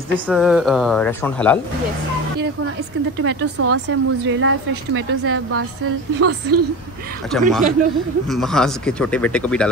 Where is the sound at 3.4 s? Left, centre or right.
Right.